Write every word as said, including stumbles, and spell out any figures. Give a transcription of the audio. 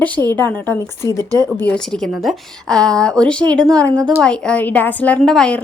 ഷെയ്ഡാണ് കേട്ടോ മിക്സ് ചെയ്തിട്ട് ഉപയോഗിച്ചിരിക്കുന്നത്. ഒരു ഷെയ്ഡ് എന്ന് പറയുന്നത് വൈ ഈ ഡാസ്ലറിന്റെ വയർ.